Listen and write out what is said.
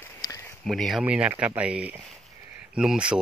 มื้อนี้เฮามีนัดกับไอ้หนุ่มโส